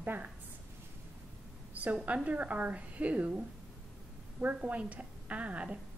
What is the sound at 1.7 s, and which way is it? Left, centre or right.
A woman's voice, right.